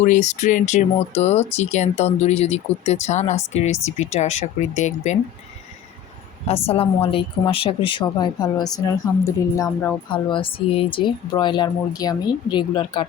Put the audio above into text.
রেস্টুরেন্টের মতো চিকেন তন্দুরি যদি করতে চান, আজকের রেসিপিটা আশা করি দেখবেন। আসসালামু আলাইকুম, আশা করি সবাই ভালো আছেন। আলহামদুলিল্লাহ আমরাও ভালো আছি। এই যে ব্রয়লার মুরগি আমি রেগুলার কাট।